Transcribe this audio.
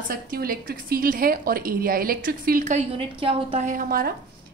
सकती हूँ। Electric field है और area. Electric field का यूनिट क्या होता है हमारा?